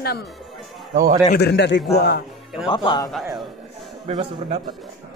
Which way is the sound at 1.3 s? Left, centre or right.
Left.